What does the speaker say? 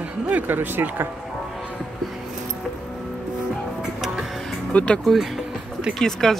Ну и каруселька. Вот такие сказочные.